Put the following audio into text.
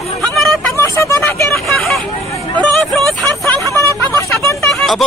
हमारा तमाशा बना के रखा है, रोज रोज हर साल हमारा तमाशा बनता है। अब।